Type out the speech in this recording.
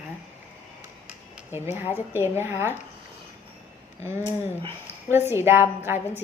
เห็นไหมคะชัดเจนไหมคะ เมื่อสีดำกลายเป็น